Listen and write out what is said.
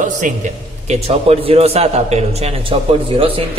70, કે 6.07 આપેલું છે અને 6.070.